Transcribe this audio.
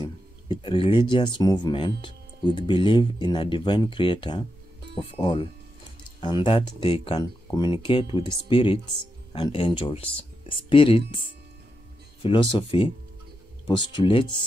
It's a religious movement with belief in a divine creator of all, and that they can communicate with spirits and angels. Spiritist philosophy postulates.